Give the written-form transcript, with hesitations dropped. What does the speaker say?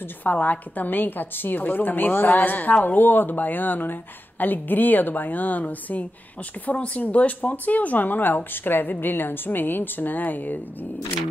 De falar, que também cativa, calor que também traz humano, né? O calor do baiano, né? A alegria do baiano, assim. Acho que foram, assim, dois pontos. E o João Emanuel, que escreve brilhantemente, né? E